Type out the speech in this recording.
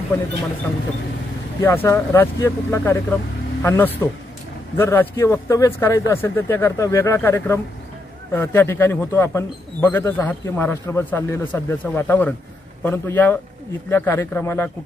ठामपणे तुम्हाला सांगू शकतो की असा राजकीय कुठला कार्यक्रम हा नसतो. जर राजकीय वक्तव्यच करायचं असेल तर त्याकरता वेगळा कार्यक्रम त्या ठिकाणी होतो. आपण बघतच आहात की महाराष्ट्रभर चाललेलं सध्याचं वातावरण, परंतु या इथल्या कार्यक्रमाला.